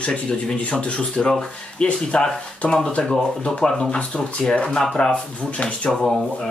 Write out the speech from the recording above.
Do 96 rok. Jeśli tak, to mam do tego dokładną instrukcję napraw dwuczęściową.